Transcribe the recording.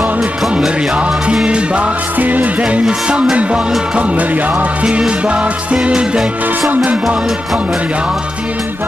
Boll kommer jag tillbaks till dig, som en boll kommer jag tillbaks till dig, som en boll kommer jag tillbaks.